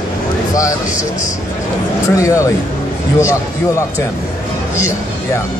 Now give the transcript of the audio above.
5 or 6. Pretty early. You were locked in. Yeah. Yeah.